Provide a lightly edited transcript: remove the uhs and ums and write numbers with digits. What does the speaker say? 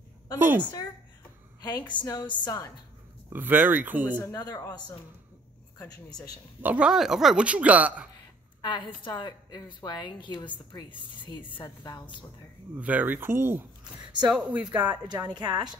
A minister? Hank Snow's son. Very cool. Who was another awesome country musician. All right, all right. What you got? At his daughter's wedding, he was the priest. He said the vows with her. Very cool. So we've got Johnny Cash.